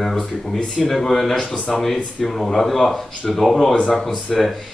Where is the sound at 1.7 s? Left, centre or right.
Centre.